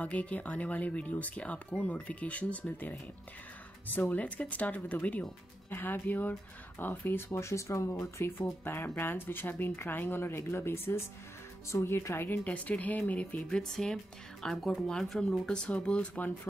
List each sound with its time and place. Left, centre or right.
0.0 s speech: centre; by 12.3 s left
12.4 s speech: centre
13.4 s speech: centre